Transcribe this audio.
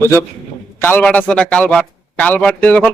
ওই যে কালভার্ট আছে না, কালভার্ট, কালভার্ট দিয়ে যখন।